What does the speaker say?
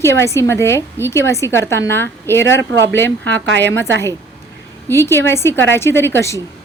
KYCमध्ये eKYC करताना error problem हा कायमच आहे. eKYC करायची तरी कशी?